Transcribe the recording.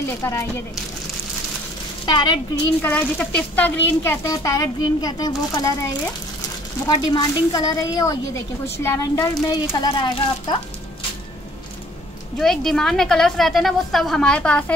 लेकर आए। ये देखिए parrot green colour, जिसे पिस्ता ग्रीन कहते हैं, पैरेट ग्रीन कहते हैं, वो कलर है ये, बहुत डिमांडिंग कलर है ये। और ये देखिए कुछ लेवेंडर में ये कलर आएगा आपका। जो एक डिमांड में कलर्स रहते हैं ना, वो सब हमारे पास है।